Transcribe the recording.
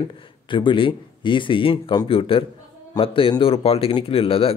Triple E, ECE, computer, மற்ற எந்த ஒரு பாலிடெக்னிக்கிலும் இல்லாத.